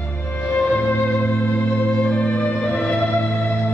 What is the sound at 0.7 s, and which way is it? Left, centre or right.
Music, left.